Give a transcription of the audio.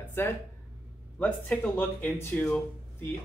That said, let's take a look into the